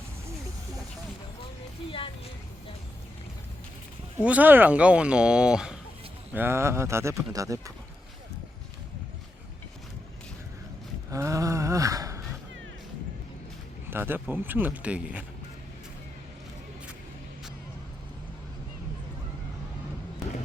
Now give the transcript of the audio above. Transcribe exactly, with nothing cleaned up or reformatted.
우산을 안 가오노. 야, 다대포네, 다대포. 아, 다대포 엄청 넓대, 이게.